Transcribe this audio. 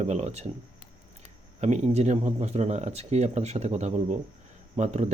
ভালো আছেন। আমি ইঞ্জিনিয়ার মোহাম্মদ মাসুদ রানা। আজকে আপনাদের সাথে কথা বলবো মাত্র।